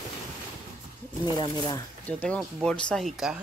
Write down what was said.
Mira, mira, yo tengo bolsas y cajas.